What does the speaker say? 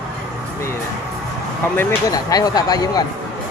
นี่นะคอมเมนต์ไม่ขึ้นอ่ะ ใช้โทรศัพท์ตายิ้มก่อน